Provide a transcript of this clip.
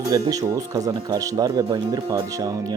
Ve dış Oğuz Kazan'ı karşılar ve Bayındır Padişah'ın.